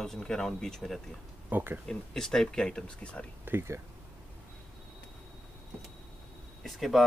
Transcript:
के अराउंड बीच में रहती है। ओके। इस टाइप के आइटम्स की सारी। ठीक है। इसके बाद।